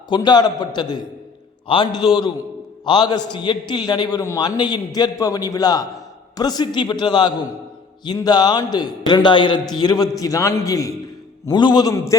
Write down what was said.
கொண்டாடப்பட்டது. ஆண்டுதோறும் ஆகஸ்ட் 8 நடைபெறும் அன்னையின் தேர்ப்பவனி விழா பிரசித்தி பெற்றதாகும். இந்த ஆண்டு 2024 முழுவதும்.